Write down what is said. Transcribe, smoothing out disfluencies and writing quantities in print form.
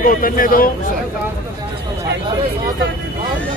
उतरने दो।